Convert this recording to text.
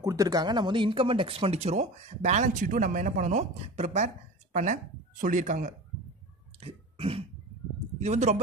கொடுத்துருக்காங்க. நம்ம வந்து இன்கம் அண்ட் எக்ஸ்பெண்டிச்சரும் பேலன்ஸ் ஷீட்டும் நம்ம என்ன பண்ணணும், ப்ரிப்பேர் பண்ண சொல்லியிருக்காங்க. இது வந்து ரொம்ப